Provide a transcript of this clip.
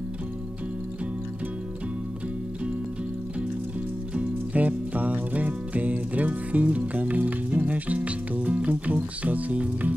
É pau, é pedra, é o fim do caminho, um resto de toco, um pouco sozinho.